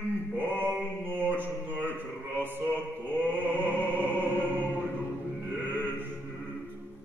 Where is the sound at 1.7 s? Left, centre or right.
Right.